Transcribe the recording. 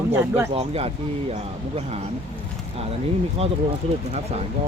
ผมไปฟ้องหย่าที่มุกดาหาร ตอนนี้มีข้อตกลงสรุปนะครับศาลก็